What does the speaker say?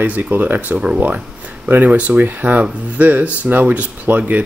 is equal to x over y. But anyway, so we have this. Now we just plug it.